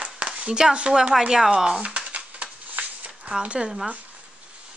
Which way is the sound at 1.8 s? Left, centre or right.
Right.